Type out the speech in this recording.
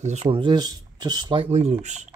This one is just slightly loose.